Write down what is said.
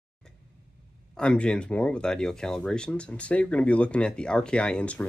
I'm James Moore with Ideal Calibrations, and today we're going to be looking at the RKI Instruments.